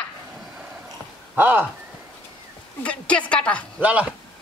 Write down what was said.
हाँ। केस काटा। ल ल।